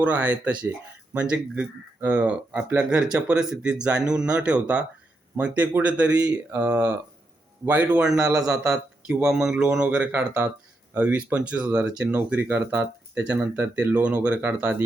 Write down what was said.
पोरं आहेत तसे. म्हणजे आपल्या घरच्या परिस्थितीत जाणीव न ठेवता मग ते कुठेतरी वाईट वळणाला जातात किंवा मग लोन वगैरे काढतात. 20-25 हजाराची नोकरी करतात, त्याच्यानंतर ते लोन वगैरे काढतात.